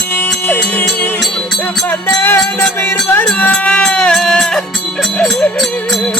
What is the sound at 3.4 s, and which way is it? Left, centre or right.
Music, left.